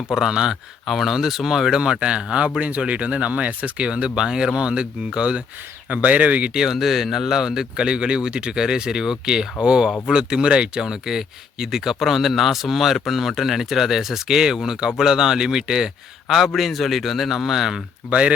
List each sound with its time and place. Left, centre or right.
0.2 s speech: centre
0.5 s speech: centre
1.8 s speech: right
5.9 s speech: right
6.7 s speech: centre
16.6 s speech: centre
18.1 s speech: right